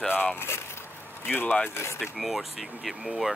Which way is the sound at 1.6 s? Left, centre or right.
Left.